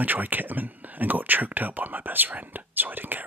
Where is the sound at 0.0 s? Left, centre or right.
Right.